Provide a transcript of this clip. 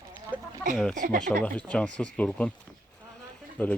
Evet, maşallah hiç cansız, durgun. Böyle.